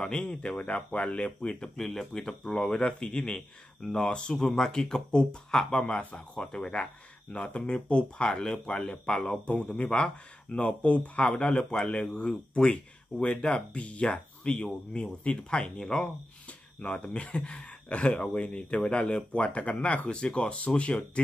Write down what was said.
န့ၣ် တဲဝဲဒၣ်ပှၤလဲၤပှ့ၤတပျုာ်လဲၤပှ့ၤတပျီၤဝဲဒၣ်သံးဒ်န့ၣ် နီၤ supermarket ကပိာ်ဖးဘၣ်မၤသးခီတဲဝဲဒၣ် နီၤ တမ့ၢ်ပိာ်ဖးလၢပှၤလဲၤပာ်လီၤဘိတမ့ၢ်ဘၣ် နီၤ ပိာ်ဖးဝဲဒၣ်လၢပှၤလဲၤဂုာ်ပှ့ၤဝဲဒၣ်ဘံယၤသံးဧိၤမ့ၤဧိၤသ့ၣ်တဖၣ်အံၤန့ၣ်လီၤ. တမ့ၢ် အဝဲန့ၣ် တဲဝဲဒၣ်လၢပှၤတကနၣ်ဃုာ်စ့ၢ်ကီး social